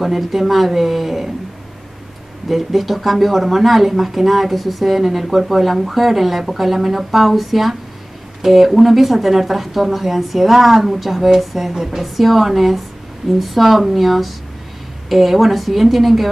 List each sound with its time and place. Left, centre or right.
0.0 s speech: centre
2.4 s speech: centre
11.7 s a woman's voice: centre
12.0 s speech: centre